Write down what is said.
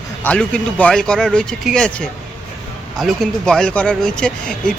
আলু কিন্তু বয়েল করা রয়েছে, ঠিক আছে, আলু কিন্তু বয়েল করা রয়েছে। এই।